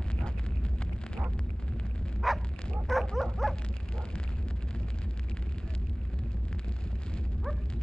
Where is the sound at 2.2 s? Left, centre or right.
Centre.